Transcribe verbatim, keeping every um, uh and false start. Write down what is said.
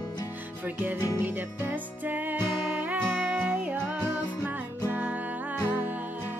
For giving me the best day of my life.